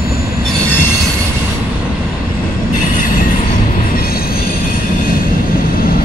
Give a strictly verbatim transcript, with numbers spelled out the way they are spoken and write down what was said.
(no speech)